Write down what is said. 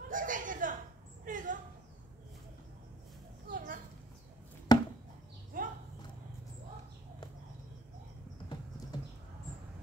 Cứ chạy trên đường, đi xuống. Ương lắm. Xuống.